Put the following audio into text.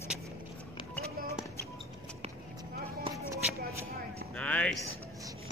Nice.